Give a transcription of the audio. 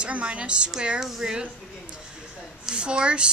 Or minus square root 4.